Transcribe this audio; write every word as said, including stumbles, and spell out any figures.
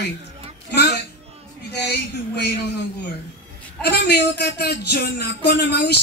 Ma- To they who wait on the Lord. Ebe ame yiwo katã dzɔna kpɔna Mawu.